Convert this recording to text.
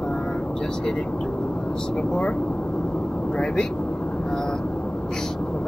Just heading to Singapore, driving. For